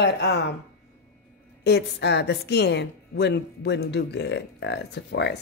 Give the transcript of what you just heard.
But it's the skin wouldn't do good for it.